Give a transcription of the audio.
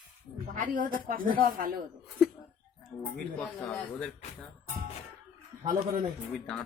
ভারী ওদের কষ্ট দেওয়া ভালো ওদের। উবির কষ্ট হবে ওদের। ভালো করে নে। উবির দাঁত।